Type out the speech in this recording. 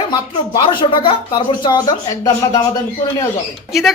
মাত্র 1200 টাকা। তারপর চাওয়া দাম একদম না, দামাদামি করে নেওয়া যাবে। কি?